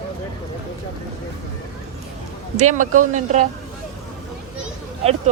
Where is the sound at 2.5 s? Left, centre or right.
Right.